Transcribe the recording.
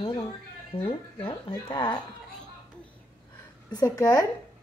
Hold on. Yep, like that. Is that good?